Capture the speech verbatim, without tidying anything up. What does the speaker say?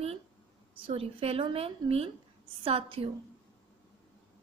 Mean sorry fellow man mean साथियों।